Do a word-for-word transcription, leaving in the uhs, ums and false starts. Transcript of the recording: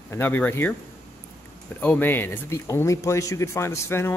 And that'll be right here. But oh man, is it the only place you could find a Sven?